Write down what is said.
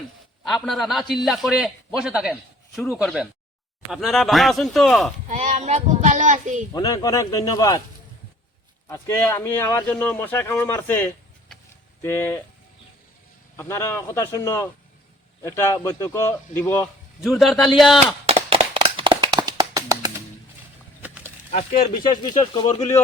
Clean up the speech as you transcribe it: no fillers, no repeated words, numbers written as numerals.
আপনারা না চিল্লা করে বসে থাকেন, শুরু করবেন। আপনারা ভালো আছেন তো? হ্যাঁ, আমরা খুব ভালো আছি। অনেক অনেক ধন্যবাদ। আজকে আমি আমার জন্য মশায় কামড় মারছে, তে আপনারা কথা শূন্য একটা বৈঠক দিব। জোরদার তালিয়া। আজকের বিশেষ বিশেষ খবরগুলি।